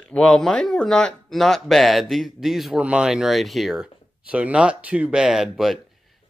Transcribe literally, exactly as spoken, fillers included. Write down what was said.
Well, mine were not, not bad. These, these were mine right here. So not too bad, but